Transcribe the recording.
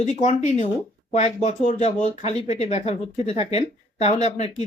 যদি কন্টিনিউ কয়েক বছর যাবৎ খালি পেটে ব্যথার ওষুধ খেতে থাকেন, তাহলে আপনার কি